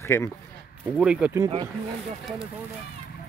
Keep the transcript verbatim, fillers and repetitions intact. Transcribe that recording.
ښیم. وګورئ کتونکو.